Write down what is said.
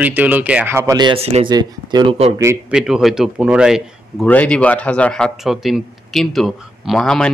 তেওঁলোকে আশা পালি আছিলে যে তেওঁলোকৰ গ্ৰেড পে'টো হয়তো পুনৰাই ঘূৰাই দিব 8703, কিন্তু মহামান্য।